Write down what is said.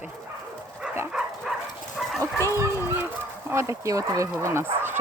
Так. Окей. Отакий от вигул у нас.